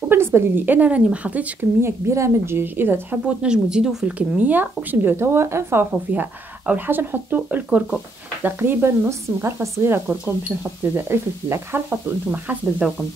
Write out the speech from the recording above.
وبالنسبة لي أنا راني ما حطيتش كمية كبيرة من الدجاج، إذا تحبوا تنجموا تزيدوا في الكمية. وباش نبداو توا نفوحوا فيها. أول حاجة نحطوا الكركم، تقريبا نص مغرفه صغيرة كركم. باش نحط الفلفل الاكحل، حطوا أنتم حسب الذوق.